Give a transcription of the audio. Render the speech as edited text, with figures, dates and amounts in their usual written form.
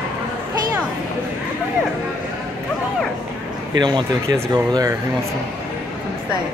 Pam, come here. Come here. He don't want the kids to go over there. He wants them to stay.